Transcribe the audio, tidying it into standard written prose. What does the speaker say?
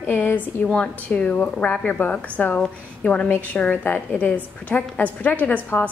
Is you want to wrap your book, so you want to make sure that it is as protected as possible.